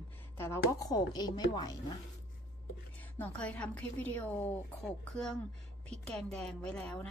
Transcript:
แต่เราก็โขลกเองไม่ไหวนะ หน่องเคยทำคลิปวิดีโอโขลกเครื่องพริกแกงแดงไว้แล้วนะ